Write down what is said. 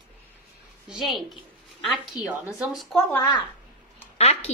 Gente, aqui, ó, nós vamos colar aqui.